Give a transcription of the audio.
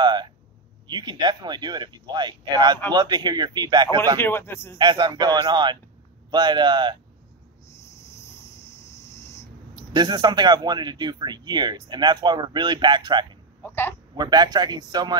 You can definitely do it if you'd like, and I'd love to hear your feedback. I want to hear what this is as I'm going on. But this is something I've wanted to do for years, and that's why we're really backtracking. Okay. We're backtracking so much.